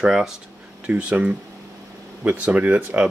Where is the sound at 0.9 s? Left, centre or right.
Right.